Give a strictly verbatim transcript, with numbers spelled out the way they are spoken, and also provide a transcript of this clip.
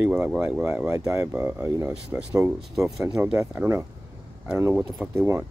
Will I, will I, will I, will I die of a, a you know, a slow, slow fentanyl death? I don't know. I don't know what the fuck they want.